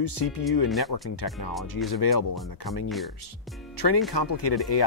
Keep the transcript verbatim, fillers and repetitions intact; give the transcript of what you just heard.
C P U, and networking technology is available in the coming years. Training complicated A